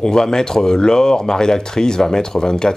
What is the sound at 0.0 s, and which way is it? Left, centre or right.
Speech, left.